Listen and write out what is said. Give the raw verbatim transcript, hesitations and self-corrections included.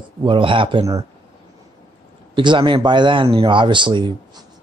what'll happen, or because I mean, by then, you know, obviously.